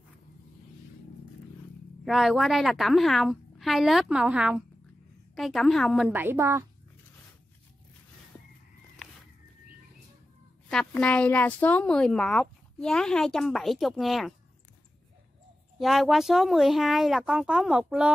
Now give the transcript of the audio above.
Rồi qua đây là cẩm hồng, hai lớp màu hồng. Cây cẩm hồng mình 7 bo. Cặp này là số 11, giá 270.000. Rồi qua số 12 là con có một lô.